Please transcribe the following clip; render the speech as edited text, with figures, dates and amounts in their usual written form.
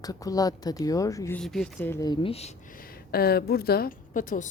Kakulata diyor. 101 TL'ymiş. Burada Patos.